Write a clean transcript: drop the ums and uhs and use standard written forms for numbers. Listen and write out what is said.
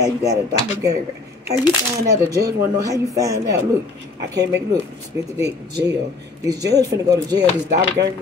How you got a doppelganger? How you find out? The judge wanna know how you find out. Look, I can't make, look, spit the dick, jail. This judge finna go to jail. This doppelganger.